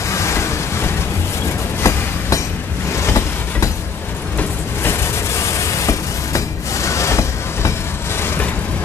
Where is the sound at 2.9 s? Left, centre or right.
Left.